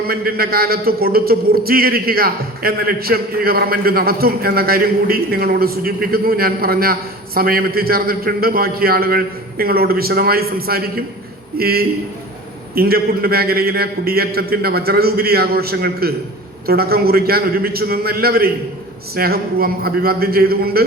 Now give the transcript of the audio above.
ഗവൺമെന്റിന്റെ കാലത്ത് കൊടുത്തു പൂർത്തീകരിക്കുക എന്ന ലക്ഷ്യം ഈ ഗവൺമെന്റ് നടത്തും എന്ന കാര്യം കൂടി നിങ്ങളോട് സൂചിപ്പിക്കുന്നു. ഞാൻ പറഞ്ഞ സമയം എത്തിച്ചേർന്നിട്ടുണ്ട്. ബാക്കി ആളുകൾ നിങ്ങളോട് വിശദമായി സംസാരിക്കും. ഈ ഇഞ്ചക്കുണ്ട് മേഖലയിലെ കുടിയേറ്റത്തിന്റെ വജ്രജൂബിലി ആഘോഷങ്ങൾക്ക് തുടക്കം കുറിക്കാൻ ഒരുമിച്ച് നിന്ന എല്ലാവരെയും സ്നേഹപൂർവ്വം അഭിവാദ്യം ചെയ്തുകൊണ്ട്.